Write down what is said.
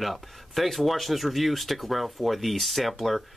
Up. Thanks for watching this review. Stick around for the sampler.